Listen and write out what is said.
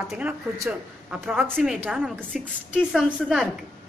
பார்த்தீங்கன்னா கொஞ்சம் அப்ராக்சிமேட்டாக நமக்கு 60 சம்ஸ் தான் இருக்குது.